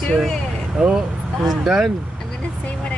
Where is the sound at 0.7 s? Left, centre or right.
Right.